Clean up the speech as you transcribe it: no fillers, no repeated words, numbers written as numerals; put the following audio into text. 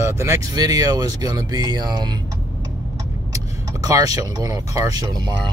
The next video is going to be a car show. I'm going to a car show tomorrow.